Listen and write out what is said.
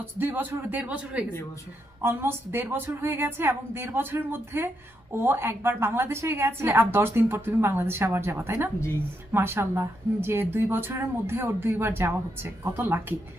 2 বছর, 1.5 বছর হয়ে গেছে, অলমোস্ট 1.5 বছর হয়ে গেছে। এবং 1.5 বছরের মধ্যে ও একবার বাংলাদেশে গেছে, আর 10 দিন পর তুমি বাংলাদেশে আবার যাবা, তাই না? জি। মাশাআল্লাহ, যে 2 বছরের মধ্যে ওর দুইবার যাওয়া হচ্ছে, কত লাকি।